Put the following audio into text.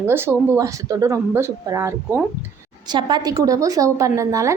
சோம்பு வாசத்தோடு ரொம்ப சூப்பராக இருக்கும். சப்பாத்தி கூடவும் சர்வ் பண்ணுறதுனால.